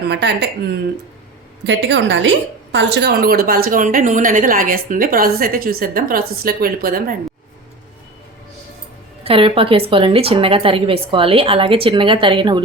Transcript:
అనమాట. అంటే గట్టిగా ఉండాలి, పలుచగా ఉండకూడదు. పలుచగా ఉంటే నూనె అనేది లాగేస్తుంది. ప్రాసెస్ అయితే చూసేద్దాం, ప్రాసెస్లోకి వెళ్ళిపోదాం రండి. కరివేపాకు వేసుకోవాలండి, చిన్నగా తరిగి వేసుకోవాలి. అలాగే చిన్నగా తరిగిన.